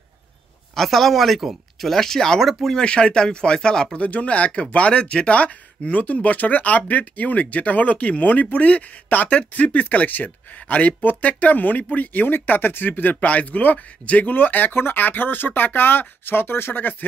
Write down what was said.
আসসালামু আলাইকুম, চলে আসছি আবারও পূর্ণিমার শাড়িতে। আমি ফয়সাল, আপনাদের জন্য একবারে যেটা নতুন বছরের আপডেট ইউনিক, যেটা হলো কি মণিপুরি তাঁতের three piece collection. আর এই প্রত্যেকটা মণিপুরি ইউনিক তাঁতের থ্রি পিসের প্রাইসগুলো, যেগুলো এখনও 1800 টাকা 1700 টাকা।